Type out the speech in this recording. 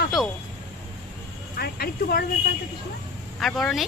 তো। আরেকটু বড় বের করো তো কৃষ্ণা। আর বড় নেই।